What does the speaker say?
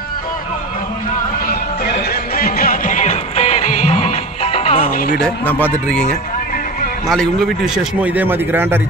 அவங்க வீடு நான் பார்த்துட்டு இருக்கீங்க. நாளைக்கு உங்கள் வீட்டு விசேஷமும் இதே மாதிரி கிராண்டாக.